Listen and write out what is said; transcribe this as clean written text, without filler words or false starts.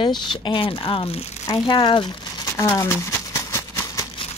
And I have